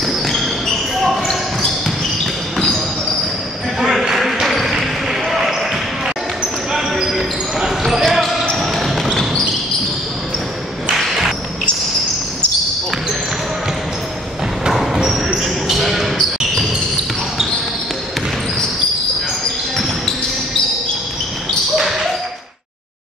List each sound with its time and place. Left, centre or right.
0.9 s a sound: centre
1.2 s a sound: centre
2.5 s basketball bounce: centre
4.0 s basketball bounce: centre
6.7 s basketball bounce: centre
15.0 s basketball bounce: centre